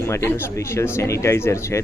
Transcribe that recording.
માટેનું special sanitiser છે.